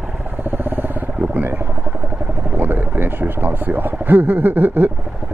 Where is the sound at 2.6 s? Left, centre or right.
Right.